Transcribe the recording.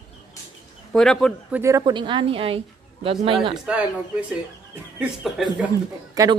Pwede ra pod ing ani ay. Gagmay nga. Style magpisi. Style ka. Kadung.